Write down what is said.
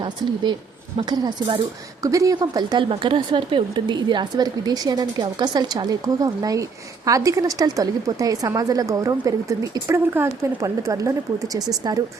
రాశులు ఇవే. మకర రాశి వారు. కుబేరయోగం ఫలితాలు మకర రాశి వారిపై ఉంటుంది. ఇది రాశి వారికి విదేశీయానానికి అవకాశాలు చాలా ఎక్కువగా ఉన్నాయి. ఆర్థిక నష్టాలు తొలగిపోతాయి. సమాజంలో గౌరవం పెరుగుతుంది. ఇప్పటివరకు ఆగిపోయిన పనులు త్వరలోనే పూర్తి చేసిస్తారు.